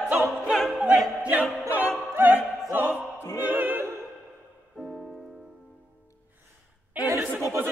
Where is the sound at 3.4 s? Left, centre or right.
Right.